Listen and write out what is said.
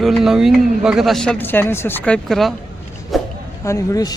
नवीन बघत असाल तर चॅनल सबस्क्राईब करा आणि व्हिडिओ.